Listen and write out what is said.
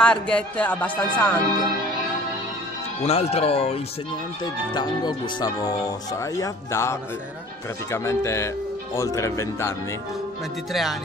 Target abbastanza ampio. Un altro insegnante di tango, Gustavo Soraya, da praticamente oltre 20 anni. 23 anni.